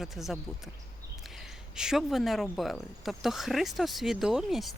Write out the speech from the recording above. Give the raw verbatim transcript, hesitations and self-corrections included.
Забути. Що б ви не робили. Тобто христосвідомість.